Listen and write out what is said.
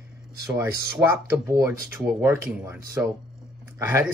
So I swapped the boards to a working one. So I had to